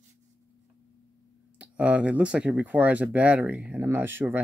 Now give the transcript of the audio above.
It looks like it requires a battery, and I'm not sure if I